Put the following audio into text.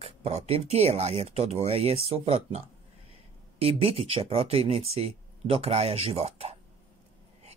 Protiv tijela, jer to dvoje je suprotno. I biti će protivnici do kraja života.